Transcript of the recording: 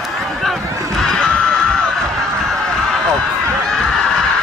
Out.